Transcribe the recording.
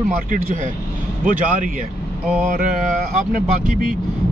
Market जो है वो जा रही है। और आपने बाकी भी।